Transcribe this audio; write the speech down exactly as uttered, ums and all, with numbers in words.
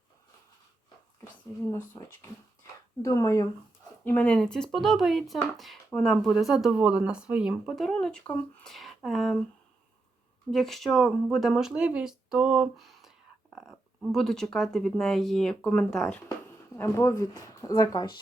Красиві носочки. Думаю, іменинниці сподобається, вона буде задоволена своїм подаруночком. Е, якщо буде можливість, то буду чекати від неї коментар або від заказчика.